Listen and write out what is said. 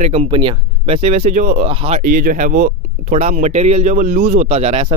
कंपनियां, वैसे वैसे जो ये जो है वो थोड़ा मटेरियल जो है वो लूज़ होता जा रहा है, ऐसा।